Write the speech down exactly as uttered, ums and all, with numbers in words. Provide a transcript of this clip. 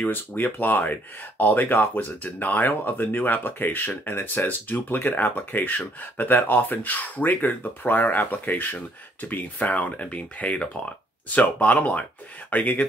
Reapplied, all they got was a denial of the new application, and it says duplicate application, but that often triggered the prior application to being found and being paid upon. So bottom line, are you gonna get